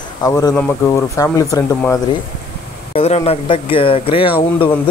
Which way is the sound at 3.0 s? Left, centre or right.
Left.